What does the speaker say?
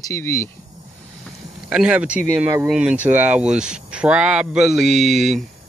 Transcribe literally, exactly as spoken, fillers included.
T V. I didn't have a T V in my room until I was probably